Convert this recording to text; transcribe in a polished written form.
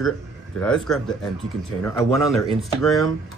Did I just grab the empty container? I went on their Instagram.